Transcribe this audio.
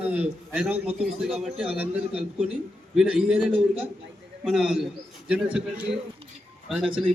హైదరాబాద్ మొత్తం వస్తుంది కాబట్టి వాళ్ళందరినీ కలుపుకొని వీళ్ళ ఈ ఏరియాలో కూడా మన జనరల్ సెక్రటరీ 10 లక్షలు.